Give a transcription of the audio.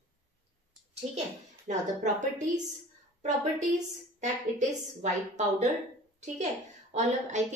ठीक है। Now the properties that it is white powder, ठीक है, all of I